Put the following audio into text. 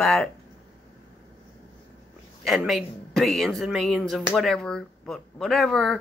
About it. And made billions and millions of whatever, but whatever.